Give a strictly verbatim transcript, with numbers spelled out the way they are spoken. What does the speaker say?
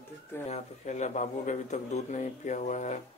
देखते हैं यहाँ पे खेल रहा है। बाबू भी अभी तक दूध नहीं पिया हुआ है।